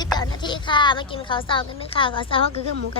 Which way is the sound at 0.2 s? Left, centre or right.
Centre.